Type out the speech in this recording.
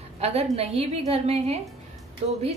अगर नहीं भी घर में है तो भी।